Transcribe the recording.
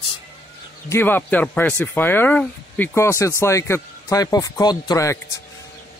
give up their pacifier because it's like a type of contract.